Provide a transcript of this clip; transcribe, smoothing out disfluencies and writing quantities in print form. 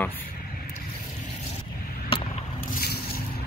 Off.